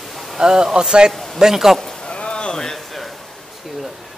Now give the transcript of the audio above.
Outside Bangkok. Oh, yes, sir.